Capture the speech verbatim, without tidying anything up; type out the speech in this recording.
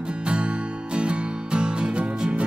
I want you.